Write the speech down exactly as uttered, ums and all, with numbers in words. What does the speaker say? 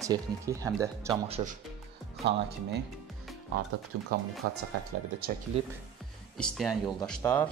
Texniki, həm də camaşırxana kimi artıq bütün kommunikasiya xətləri də çəkilib. İstəyən yoldaşlar.